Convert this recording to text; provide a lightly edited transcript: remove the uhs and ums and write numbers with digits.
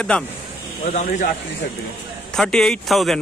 দাম? ওর দাম রেখেছে 38,000 টাকা। 38,000।